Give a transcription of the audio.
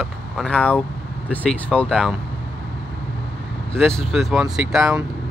On how the seats fold down. So this is with one seat down.